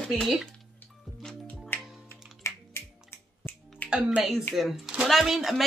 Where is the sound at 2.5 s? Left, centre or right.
Left.